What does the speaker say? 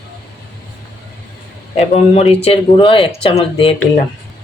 এবং মরিচের গুঁড়ো 1 চামচ দিয়ে দিলাম।